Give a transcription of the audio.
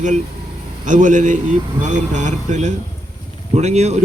അതുപോലെ തന്നെ ഈ ഭാഗം ടാറിട്ടൽ തുടങ്ങിയ.